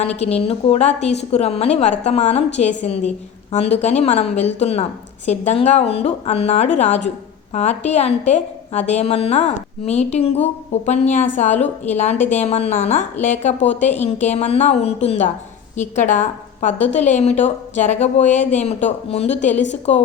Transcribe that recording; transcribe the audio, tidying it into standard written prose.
దానికి నిన్ను కూడా తీసుకురమ్మని వర్తమానం చేసింది. అందుకని మనం వెళ్తున్నాం. సిద్ధంగా వుండు అన్నాడు రాజు. పార్టీ అంటే అదేమన్నా మీటింగూ, ఉపన్యాసాలూ ఇలాంటిదేమన్నానా? లేకపోతే ఇంకేమన్నా వుంటుందా? ఇక్కడ పద్ధతులేమిటో, జరగబోయేదేమిటో ముందు తెలుసుకోవడం.